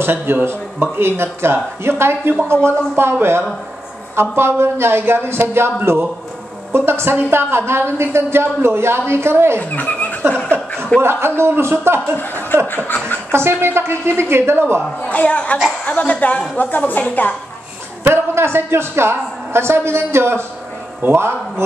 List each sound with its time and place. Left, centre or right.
0.0 s a man's voice: right
9.6 s speech: left
10.3 s chuckle: left
11.0 s a woman's voice: right
12.2 s speech: left
12.6 s chuckle: left
13.3 s a woman's voice: right
15.0 s a woman's voice: left
18.0 s a woman's voice: right